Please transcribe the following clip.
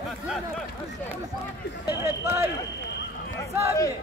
Bre, Paju! Sam je!